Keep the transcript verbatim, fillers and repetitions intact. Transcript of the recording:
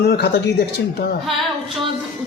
খাতা কি দেখছেন তা? হ্যাঁ, উচ্চ মাধ্যমিক।